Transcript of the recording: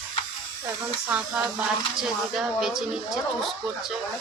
এখন শাঁখা বাজছে, দিদা বেছে নিচ্ছে, চুজ করছে।